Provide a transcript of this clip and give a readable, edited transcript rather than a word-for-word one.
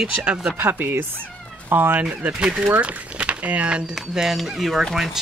Each of the puppies on the paperwork, and then you are going